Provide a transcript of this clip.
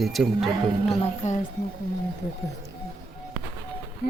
चिमटे पिमटे. मला कायच नको म्हणते.